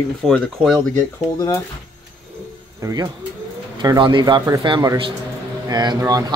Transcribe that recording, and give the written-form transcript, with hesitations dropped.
Waiting for the coil to get cold enough. There we go. Turned on the evaporator fan motors and they're on.